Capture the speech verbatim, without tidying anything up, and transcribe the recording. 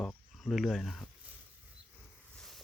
เรื่อยๆนะครับ